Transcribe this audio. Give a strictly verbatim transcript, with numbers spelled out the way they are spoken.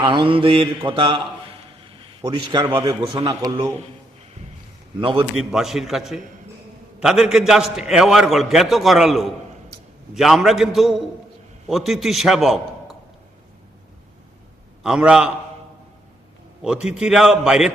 আনন্দের কথা পরিষ্কারভাবে ঘোষণা করলো নবদ্বীপবাসীর কাছে, তাদেরকে জাস্ট অ্যাওয়ার জ্ঞাত করালো যে আমরা কিন্তু অতিথি সেবক, আমরা অতিথিরা বাইরে।